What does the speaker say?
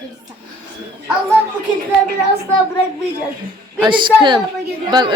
Allah bu kediler beni asla bırakmayacak. Beni Aşkım ayağıma geliyor. Bak.